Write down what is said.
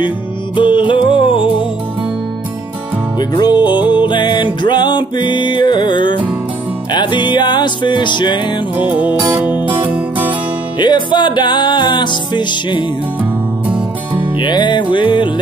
Below, we grow old and grumpier at the ice fishing hole. If I die fishing, yeah, we'll.